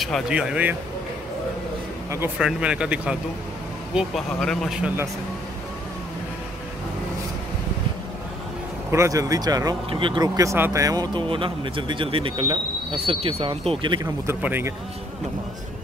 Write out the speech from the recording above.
हाजी आए हुए हैं, आपको फ्रंट मैंने कहा दिखा दूँ, वो पहाड़ है माशाल्लाह से। थोड़ा जल्दी चल रहा हूँ क्योंकि ग्रुप के साथ आए हूँ, तो वो ना हमने जल्दी जल्दी निकलना है। असर की अज़ान तो हो गया, लेकिन हम उधर पढ़ेंगे नमाज।